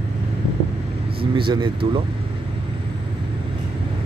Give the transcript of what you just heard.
ميزانية الدولة.